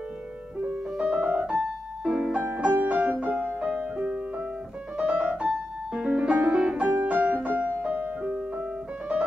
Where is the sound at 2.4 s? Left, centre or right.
Right.